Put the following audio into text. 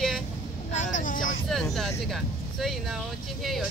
矫正的这个，所以呢，我今天有。